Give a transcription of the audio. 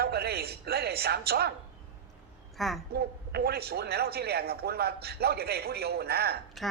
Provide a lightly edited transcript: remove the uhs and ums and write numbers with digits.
เราก็ได้สามช่อง ค่ะ ปูได้ศูนย์เนี่ยเราที่แรกอะพูนว่าเราอยากได้ผู้เดียวนะ ค่